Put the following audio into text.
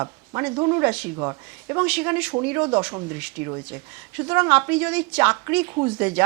মানে ধনুরাশির ঘর, এবং সেখানে শনিরও দশম দৃষ্টি রয়েছে। সুতরাং আপনি যদি চাকরি খুঁজতে যান।